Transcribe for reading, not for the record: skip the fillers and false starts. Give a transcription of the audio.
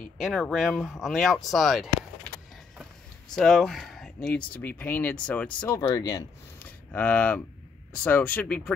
Inner rim on the outside. So it needs to be painted so it's silver again. So should be pretty.